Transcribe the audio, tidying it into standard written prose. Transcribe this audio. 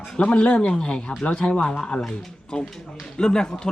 แล้วมันเริ่มยังไงครับ แล้วใช้วาระอะไร เขาเริ่มแรกเขาทด